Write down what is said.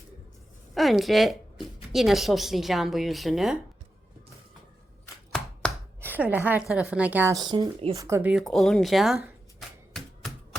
Önce yine soslayacağım bu yüzünü. Şöyle her tarafına gelsin. Yufka büyük olunca.